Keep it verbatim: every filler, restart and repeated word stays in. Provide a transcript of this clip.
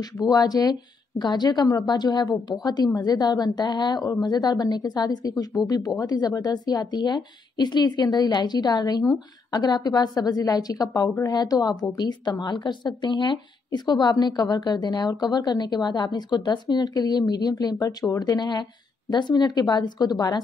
खुशबू आ जाए। गाजर का मुरब्बा जो है वो बहुत ही मज़ेदार बनता है और मज़ेदार बनने के साथ इसकी खुशबू भी बहुत ही ज़बरदस्त ही आती है, इसलिए इसके अंदर इलायची डाल रही हूँ। अगर आपके पास सब्ज़ इलायची का पाउडर है तो आप वो भी इस्तेमाल कर सकते हैं। इसको अब आपने कवर कर देना है और कवर करने के बाद आपने इसको दस मिनट के लिए मीडियम फ्लेम पर छोड़ देना है। दस मिनट के बाद इसको दोबारा।